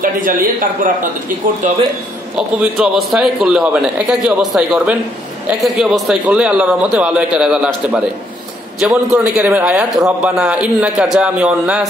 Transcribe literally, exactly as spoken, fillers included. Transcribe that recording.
কাঠি জ্বালিয়ে তারপর আপনাদেরকে করতে হবে। অপবিত্র অবস্থায় করলে হবে না, একাকী অবস্থায় করবেন। একাকী অবস্থায় করলে আল্লাহর রহমতে ভালো একটা রেজাল্ট আসতে পারে। যেমন কোরআন কারীমের আয়াত, রব্বানা ইন্নাকা জামিউন নাস।